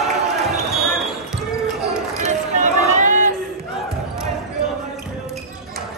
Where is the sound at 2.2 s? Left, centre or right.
Right.